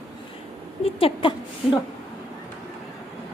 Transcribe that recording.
ഈ ചക്ക ഉണ്ടോ?